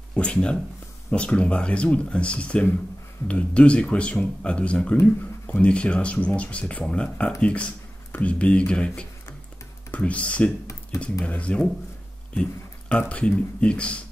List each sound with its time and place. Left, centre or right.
0.1 s speech: centre
12.4 s a sound: centre
13.6 s speech: centre